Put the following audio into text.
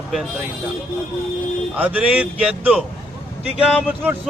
ಅಭ್ಯಂತರ ಇಲ್ಲ. 15 ಗೆದ್ದು ತಿಕಾ ಮುಚ್ಕೊಂಡು.